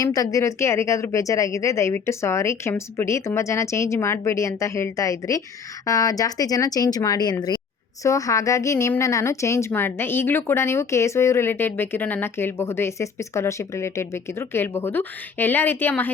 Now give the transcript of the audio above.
Name ತೆಗ್ದಿರೋದಕ್ಕೆ ಯಾರಿಗಾದರೂ ಬೇಜಾರಾಗಿದ್ದರೆ ದಯವಿಟ್ಟು ಸಾರಿ, ಕ್ಷಮಿಸ್ಬಿಡಿ. ತುಂಬ ಜನ ಚೇಂಜ್ ಮಾಡಬೇಡಿ ಅಂತ ಹೇಳ್ತಾ ಇದ್ರಿ, ಜಾಸ್ತಿ ಜನ ಚೇಂಜ್ ಮಾಡಿ ಅಂದ್ರಿ. ಸೊ ಹಾಗಾಗಿ ನೇಮ್ನ ನಾನು ಚೇಂಜ್ ಮಾಡಿದೆ. ಈಗಲೂ ಕೂಡ ನೀವು KSOU related ಬೇಕಿದ್ರು ನನ್ನ ಕೇಳಬಹುದು, SSP scholarship related ಬೇಕಿದ್ದರೂ ಕೇಳಬಹುದು. ಎಲ್ಲ ರೀತಿಯ ಮಾಹಿತಿ.